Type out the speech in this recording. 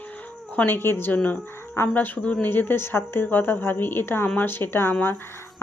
ক্ষণিকের জন্য। আমরা শুধু নিজেদের স্বার্থের কথা ভাবি, এটা আমার, সেটা আমার।